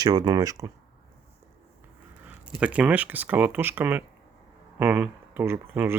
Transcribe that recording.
Ще одну мишку. Такі мишки з колотушками. Угу, тоже покинув вже.